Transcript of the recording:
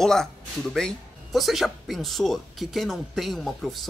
Olá, tudo bem? Você já pensou que quem não tem uma profissão